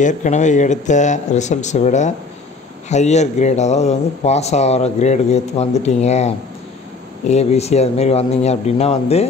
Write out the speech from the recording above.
ஏற்கனவே எடுத்த ரிசல்ட்ஸை விட ஹையர் கிரேட், அதாவது வந்து பாஸ் ஆகிற கிரேடுக்கு வந்துட்டீங்க, ஏபிசி அதுமாரி வந்தீங்க அப்படின்னா வந்து.